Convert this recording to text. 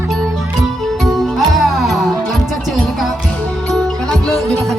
ຫຼັງຈາກເຈີແລ້ວก็กำลังเลิกอยู่นะ